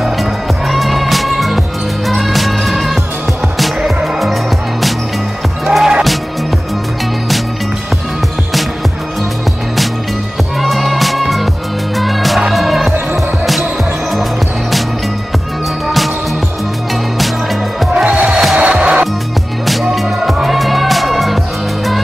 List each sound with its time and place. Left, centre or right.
0.2 s music: centre
5.7 s music: centre
10.6 s music: centre
17.9 s music: right
19.6 s music: centre